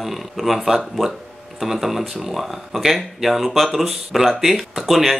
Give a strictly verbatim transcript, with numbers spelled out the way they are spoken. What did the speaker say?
bermanfaat buat teman-teman semua. Oke, jangan lupa terus berlatih, tekun ya.